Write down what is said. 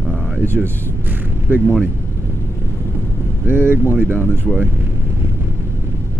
It's just big money. Big money down this way.